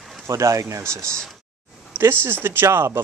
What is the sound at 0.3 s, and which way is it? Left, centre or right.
Speech, right.